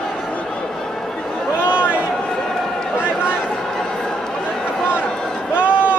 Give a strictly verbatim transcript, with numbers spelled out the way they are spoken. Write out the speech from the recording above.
Vai! Vai, vai! Fora!